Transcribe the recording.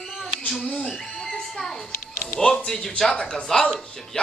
Чому? Не пускають. Хлопці і дівчата казали, щоб я.